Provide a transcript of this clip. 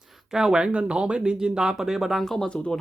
แก้วแหวนเงินทองเพชรนิลจินดาประเดประดังเข้ามาสู่ตัว